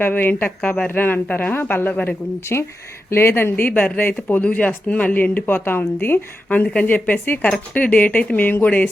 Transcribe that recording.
ఏంటక్క బర్రె అని అంటారా పళ్ళ బర్రె గురించి? లేదండి, బర్రె అయితే పొదుగు చేస్తుంది, మళ్ళీ ఎండిపోతూ ఉంది. అందుకని చెప్పేసి కరెక్ట్ డేట్ అయితే మేము కూడా.